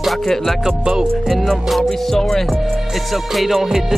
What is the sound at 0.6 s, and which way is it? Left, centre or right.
Music, centre.